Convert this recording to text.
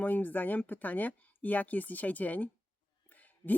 Moim zdaniem pytanie, jaki jest dzisiaj dzień?